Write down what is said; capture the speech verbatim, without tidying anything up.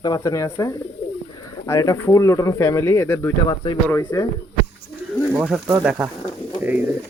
একটা বাচ্চা নিয়ে আছে। আর এটা ফুল লোটন ফ্যামিলি, এদের দুইটা বাচ্চাই বড় হয়েছে। বাবা তো দেখা, এই যে।